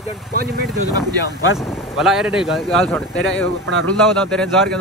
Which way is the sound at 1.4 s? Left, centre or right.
Centre.